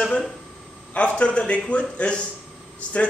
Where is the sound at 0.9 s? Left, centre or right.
Left.